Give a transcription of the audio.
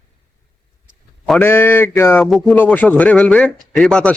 অনেক মুকুল অবশ্য ধরে ফেলবে এই বাতাস।